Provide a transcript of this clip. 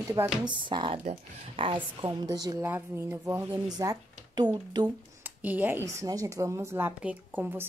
Muito bagunçada as cômodas de Lavina. Eu vou organizar tudo. E é isso, né, gente? Vamos lá, porque como vocês